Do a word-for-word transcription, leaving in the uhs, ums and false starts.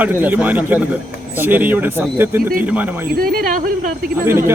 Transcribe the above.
തീരുമാനിക്കുന്നത് ശരിയുടെ സത്യത്തിന്റെ തീരുമാനമായി. ഇത് തന്നെ രാഹുലും പ്രാർത്ഥിക്കുന്നത്. അതെനിക്ക്.